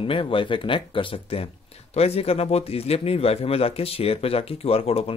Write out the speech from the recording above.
में wifi connect कर सकते हैं। तो ऐसे करना बहुत ईजिली, अपनी वाईफाई में जाके शेयर पे जाके QR code open.